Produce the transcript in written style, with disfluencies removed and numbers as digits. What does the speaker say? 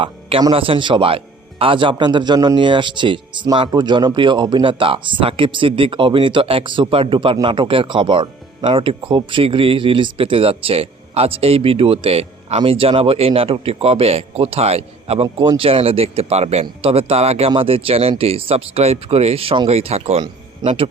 কেমন আছেন সবাই? আজ আপনাদের জন্য নিয়ে আসছি স্মার্ট ও জনপ্রিয় অভিনেতা সাকিব সিদ্দিক অভিনীত এক সুপার ডুপার নাটকের খবর। নাটকটি খুব শীঘ্রই রিলিজ পেতে যাচ্ছে। আজ এই ভিডিওতে আমি জানাবো এই নাটকটি কবে, কোথায় এবং কোন চ্যানেলে দেখতে পারবেন। তবে তার আগে আমাদের চ্যানেলটি সাবস্ক্রাইব করে সঙ্গেই থাকুন। নাটক।